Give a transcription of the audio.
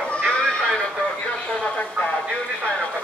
12歳の子いらっしゃいませんか。12歳の方。